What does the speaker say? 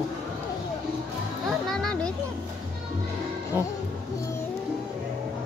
Oh, Nana duitnya. Oh.